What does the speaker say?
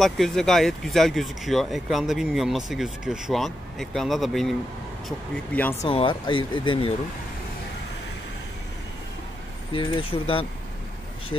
Gözle gayet güzel gözüküyor. Ekranda bilmiyorum nasıl gözüküyor şu an. Ekranda da benim çok büyük bir yansıma var. Ayırt edemiyorum. Bir de şuradan şey.